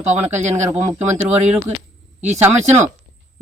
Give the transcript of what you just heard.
పవన్ కళ్యాణ్ గారు ఉప ముఖ్యమంత్రి వర్యులకు ఈ సమస్యను.